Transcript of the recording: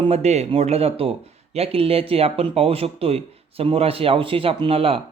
मध्ये मोडला जातो. या किल्ल्याचे आपण पाहू शकतोय समोर असे अवशेष आपणाला.